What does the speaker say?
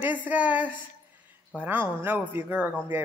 This, guys, but I don't know if your girl gonna be able.